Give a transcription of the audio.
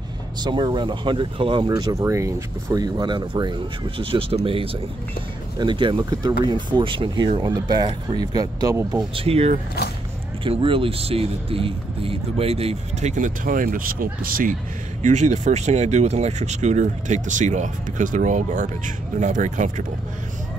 Somewhere around 100 kilometers of range before you run out of range, which is just amazing. And again, look at the reinforcement here on the back where you've got double bolts here. You can really see that the way they've taken the time to sculpt the seat. Usually the first thing I do with an electric scooter, take the seat off because they're all garbage. They're not very comfortable.